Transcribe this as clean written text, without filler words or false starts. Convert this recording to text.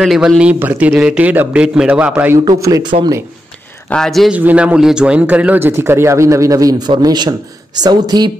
લેવલની ભરતી related update મેળવવા આપણા યુટ્યુબ પ્લેટફોર્મને આજે જ વિનામૂલ્યે જોઈન કરી લો, જેથી કરી આવી નવી નવી ઇન્ફોર્મેશન સૌથી